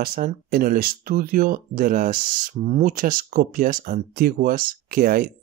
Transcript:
Basan en el estudio de las muchas copias antiguas que hay.